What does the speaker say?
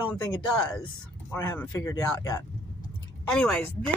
Don't think it does, or I haven't figured it out yet. Anyways, this